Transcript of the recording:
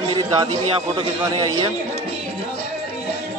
मेरी दादी भी यहाँ फ़ोटो खिंचवाने आई है।